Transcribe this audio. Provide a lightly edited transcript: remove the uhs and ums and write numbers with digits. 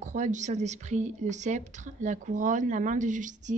Croix du Saint-Esprit, le sceptre, la couronne, la main de justice.